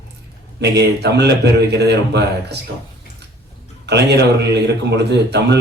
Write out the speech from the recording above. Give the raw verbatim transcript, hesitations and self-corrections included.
இன்னைக்கு தமிழில் பேர் வைக்கிறதே ரொம்ப கஷ்டம். கலைஞர் அவர்கள் இருக்கும் பொழுது தமிழ்.